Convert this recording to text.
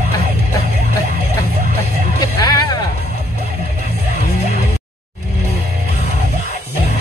Yeah.